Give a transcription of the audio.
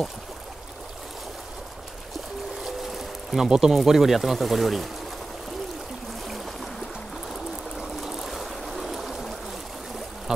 今ボトムをゴリゴリやってますよ、ゴリゴリ。